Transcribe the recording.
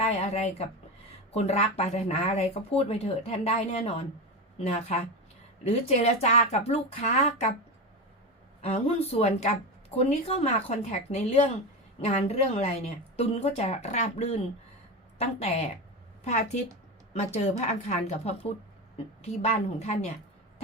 ได้อะไรกับ คนรักปรารถนาอะไรก็พูดไปเถอะท่านได้แน่นอนนะคะ หรือเจรจากับลูกค้ากับ หุ้นส่วนกับคนที่เข้ามา contact ในเรื่องงานเรื่องอะไรเนี่ย ตุลก็จะราบรื่น ตั้งแต่พระอาทิตย์มาเจอพระอังคารกับพระพุธ ที่บ้านของท่านเนี่ย